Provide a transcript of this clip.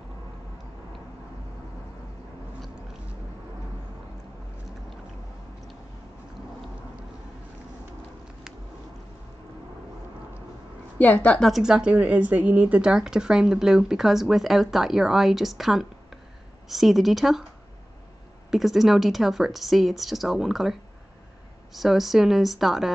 Yeah, that's exactly what it is, that you need the dark to frame the blue, because without that your eye just can't see the detail, because there's no detail for it to see, it's just all one colour. So as soon as that